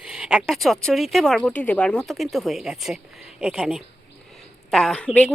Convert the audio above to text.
একটা চচ্চড়িতে বরবটি দেবার মতো কিন্তু হয়ে গেছে এখানে। তা বেগুন।